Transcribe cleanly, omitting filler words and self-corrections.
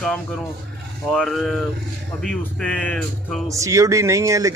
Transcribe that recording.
काम करूं और अभी उस पर तो COD नहीं है, लेकिन।